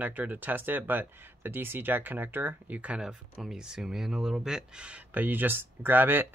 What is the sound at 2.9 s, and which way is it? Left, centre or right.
Speech, centre.